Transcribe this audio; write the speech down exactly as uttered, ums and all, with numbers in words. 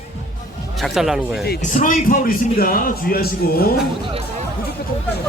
작살 나는 거예요. 스로잉 파울 있습니다. 주의하시고.